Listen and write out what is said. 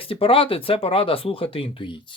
Поради — це порада слухати інтуїцію.